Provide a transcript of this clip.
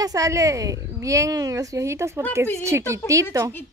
Sale bien los piojitos porque es chiquitito.